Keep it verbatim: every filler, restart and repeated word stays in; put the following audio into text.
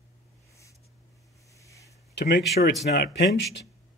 To make sure it's not pinched,